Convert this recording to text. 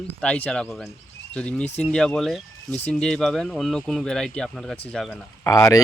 তাই চারা পাবেন। যদি মিস ইন্ডিয়া বলে মিস ইন্ডিয়াই পাবেন, অন্য কোনো ভ্যারাইটি আপনার কাছে যাবে না। আর।